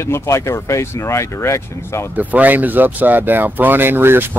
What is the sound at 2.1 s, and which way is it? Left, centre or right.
Speech, right.